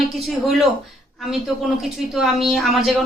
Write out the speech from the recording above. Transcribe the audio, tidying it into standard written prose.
কিছুই হইলো, আমি তো কোনো কিছুই তো আমি আমার জায়গায়।